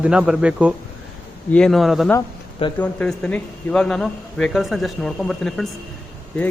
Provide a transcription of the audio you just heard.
ದಿನ ಬರಬೇಕು, ಏನು ಅನ್ನೋದನ್ನು ಪ್ರತಿಯೊಂದು ತಿಳಿಸ್ತೀನಿ. ಇವಾಗ ನಾನು ವೆಹಿಕಲ್ಸ್ನ ಜಸ್ಟ್ ನೋಡ್ಕೊಂಬರ್ತೀನಿ ಫ್ರೆಂಡ್ಸ್.